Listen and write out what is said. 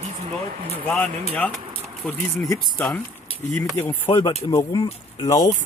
Diesen Leuten hier warnen, ja, vor diesen Hipstern, die hier mit ihrem Vollbart immer rumlaufen.